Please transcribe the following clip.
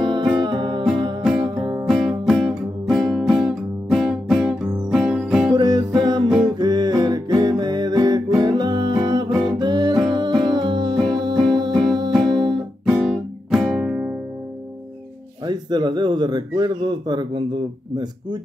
Por esa mujer que me dejó en la frontera. Ahí se las dejo de recuerdos para cuando me escuchen.